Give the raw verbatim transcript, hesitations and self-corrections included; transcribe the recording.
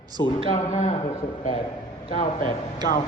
ศูนย์ เก้า ห้า หก หก แปด เก้า แปด เก้า